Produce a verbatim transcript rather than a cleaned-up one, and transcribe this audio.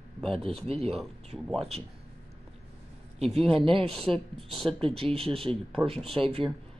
by this video you're watching. If you have never accepted Jesus as your personal Savior,